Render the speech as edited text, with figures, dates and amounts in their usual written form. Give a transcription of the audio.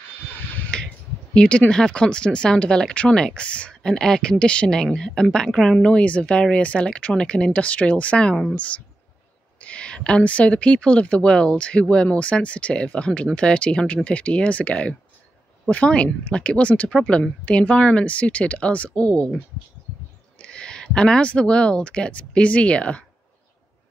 You didn't have constant sound of electronics and air conditioning and background noise of various electronic and industrial sounds. And so the people of the world who were more sensitive 130, 150 years ago were fine. Like, it wasn't a problem. The environment suited us all. And as the world gets busier,